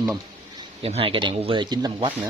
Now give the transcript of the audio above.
Thêm hai cây đèn UV 95W nữa.